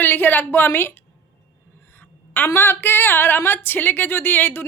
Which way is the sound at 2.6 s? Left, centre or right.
Left.